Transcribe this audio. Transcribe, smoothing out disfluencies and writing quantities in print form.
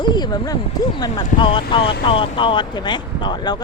ยแบบนั้นซึ่งมันมาตอดตอดตอดตอดใช่ไหมตอดเราก็